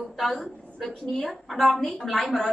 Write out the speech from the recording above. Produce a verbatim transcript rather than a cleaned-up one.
ទៅដូចគ្នាម្ដងនេះតម្លៃ។